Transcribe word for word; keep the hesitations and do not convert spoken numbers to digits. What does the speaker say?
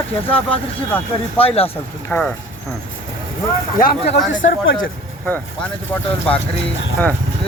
ठेचा, बाजरीची भाकर ही पाहिलं असेल तुम्ही. हा हा हे आमच्या गावचे सरपंच आहेत. हा. पाण्याची बॉटल, भाकरी. हा.